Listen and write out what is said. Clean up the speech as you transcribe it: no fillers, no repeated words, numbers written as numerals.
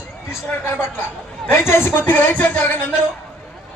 తీసుకున్నారు కనపట్ల. దయచేసి కొద్దిగా రైట్ సైడ్ జరగండి అందరూ.